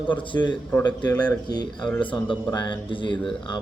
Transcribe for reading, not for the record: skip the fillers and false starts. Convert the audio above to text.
കുറച്ച് പ്രൊഡക്റ്റുകൾ ഇറക്കി അവരുടെ സ്വന്തം ബ്രാൻഡ് ചെയ്ത് ആ.